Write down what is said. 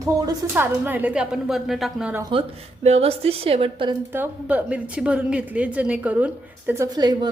थोडंसं सारण राहिलं, ते आपण वरनं टाकणार आहोत. व्यवस्थित शेवटपर्यंत मिरची भरून घेतली, जेणेकरून त्याचा फ्लेवर.